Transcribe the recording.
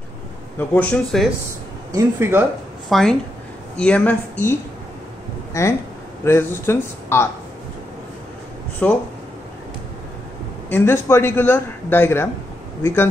The question says, in figure find EMF E and resistance R. So in this particular diagram we can